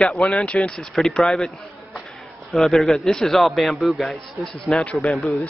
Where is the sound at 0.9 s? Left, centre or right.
Centre.